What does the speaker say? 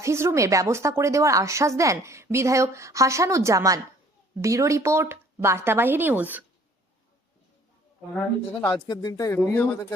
Office রুমের ব্যবস্থা করে দেওয়ার আশ্বাস দেন বিধায়ক Hasanuzzaman. Bureau report, Bartabahi news. দেখুন, আজকের দিনটা এমনি আমাদের।